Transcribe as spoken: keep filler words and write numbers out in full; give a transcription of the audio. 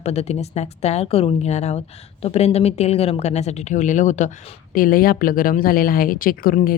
पद्धतीने स्नॅक्स तयार करून घेणार आहोत. तोपर्यंत मी तेल गरम करण्यासाठी ठेवलेलं होतं. तेलही आपलं गरम झालेलं आहे. चेक करून घ्यायचं.